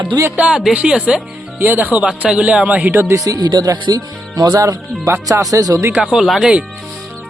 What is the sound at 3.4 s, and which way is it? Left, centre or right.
Speech, right.